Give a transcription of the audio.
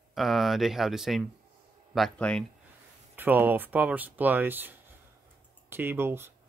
They have the same backplane, 12 power supplies, cables.